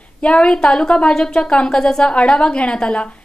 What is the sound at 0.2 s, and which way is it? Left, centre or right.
A woman's voice, left.